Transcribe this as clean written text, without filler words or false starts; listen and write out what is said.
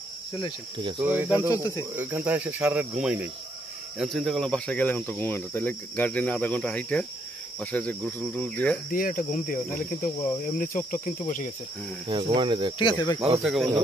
চলে আসেন। ঠিক আছে। তো চলতেছে। এখান থেকে এসে সারা রাত ঘুমাই নাই। এখন চিন্তা করলাম বাসায় গেলে এখন তো ঘুমাই না, তাহলে গার্ডেনে আধা ঘন্টা হাইটে বাসায় যে গোসল টুসল দিয়ে দিয়ে একটা ঘুম দিও, নাহলে কিন্তু এমনি চোখ টোক কিন্তু বসে গেছে। হ্যাঁ, ঘুমানো। ঠিক আছে ভাই, ভালো থাকো বন্ধু।